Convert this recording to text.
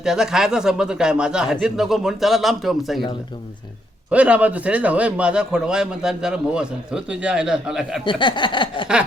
त्याचा खायचा संबंध काय? माझा हातीत नको म्हणून त्याला लांब ठेव म्हणून सांगितलं. लांब ठेव म्हणून सांगितलं. होय रामा, दुसऱ्याचा होय माझा खोडवा आहे म्हणताना जरा मऊ असेल तो तुझ्या आईला मला.